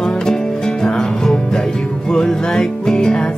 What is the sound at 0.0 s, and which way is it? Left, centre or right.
Music, centre.